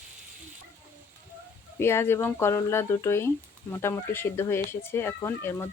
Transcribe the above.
পেঁয়াজ এবং করলা দুটোই মোটামুটি সিদ্ধ হয়ে এসেছে। এখন এর মধ্যে